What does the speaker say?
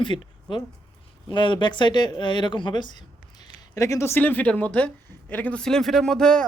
Fit. Back সাইডে এরকম হবে। এটা কিন্তু স্লিম ফিটের মধ্যে, এটা কিন্তু স্লিম ফিটের মধ্যে।